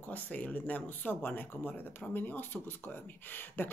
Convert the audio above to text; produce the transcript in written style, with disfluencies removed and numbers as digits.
Kose ili dnevnu sobu, a neko mora da promeni osobu s kojom je. Dakle,